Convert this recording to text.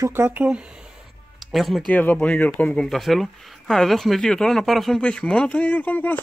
Πιο κάτω έχουμε και εδώ από New York Comic Con που τα θέλω. Α, εδώ έχουμε δύο τώρα, να πάρω αυτόν που έχει μόνο το New York Comic Con.